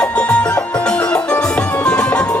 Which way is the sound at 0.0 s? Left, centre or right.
Centre.